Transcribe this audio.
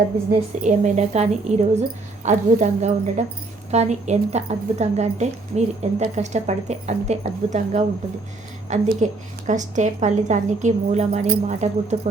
Business ఏమైనా కానీ ఈరోజు అద్భుతంగా ఉండడం. కానీ ఎంత అద్భుతంగా అంటే మీరు ఎంత కష్టపడితే అంతే అద్భుతంగా ఉంటుంది. అందుకే కష్టే ఫలితానికి మూలమని మాట గుర్తు.